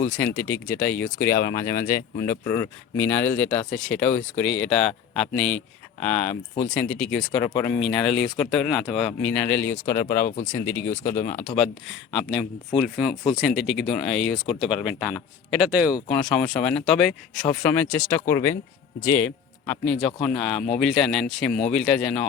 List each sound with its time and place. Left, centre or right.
0.0 s speech: centre
11.2 s speech: left
11.4 s speech: centre